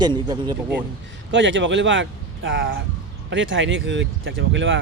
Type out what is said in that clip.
เด่นอีกแบบหนึงเลยบอกโบ ก็อยากจะบอกกันเลยว่า ประเทศไทยนี่คืออยากจะบอกกันเลยว่า